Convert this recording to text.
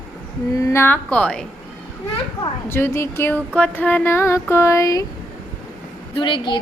না কয়। না কয়। যদি কেউ কথা না কয়। দূরে গিয়ে।